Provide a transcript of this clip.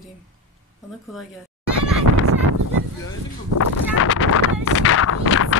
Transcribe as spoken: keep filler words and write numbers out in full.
Bana kolay gelsin. Merhaba arkadaşlar, bugün.